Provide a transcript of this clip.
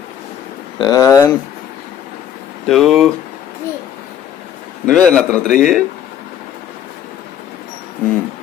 1 2. నువ్వే నత్తను 3.